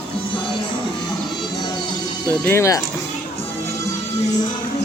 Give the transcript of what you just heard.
เปิดเพลงละ